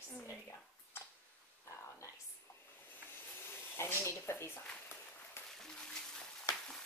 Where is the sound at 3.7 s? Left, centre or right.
Left.